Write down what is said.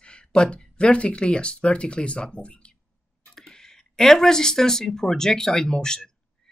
But vertically, yes, vertically is not moving. Air resistance in projectile motion.